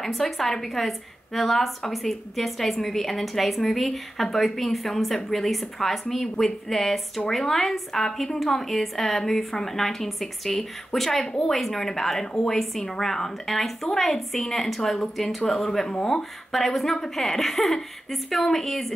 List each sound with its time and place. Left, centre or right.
0.0 s a woman's voice: centre